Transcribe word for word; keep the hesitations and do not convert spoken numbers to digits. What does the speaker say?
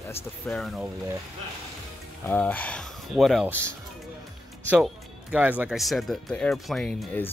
That's the fairing over there. Uh, what else? So, guys, like I said, the, the airplane is.